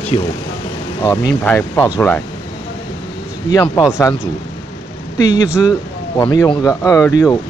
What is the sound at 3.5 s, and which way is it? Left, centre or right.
Speech, centre.